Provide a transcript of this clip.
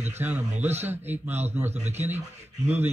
The town of Melissa, 8 miles north of McKinney, moving.